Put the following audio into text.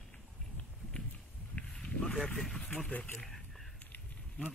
もっとやって、もっとやって。